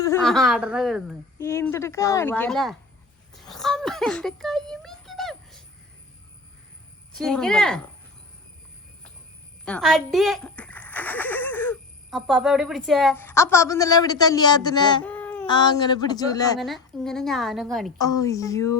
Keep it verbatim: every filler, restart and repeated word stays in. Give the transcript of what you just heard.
ആടണ കിടന്ന്. എന്തിട്ട് കാണിക്കണ? വവ്വാലാ. അമ്മ, എന്റെ കൈ ചിരിക്കണേ. അടി. അപ്പാപ്പ എവിടെ പിടിച്ചേ? അപ്പാപ്പ ഇന്നലെ എവിടെ തല്ലിയാത്തിനെ? ആ, അങ്ങനെ പിടിച്ചുല്ലേ? അങ്ങനെ ഇങ്ങനെ ഞാനും കാണിക്കും. അയ്യോ.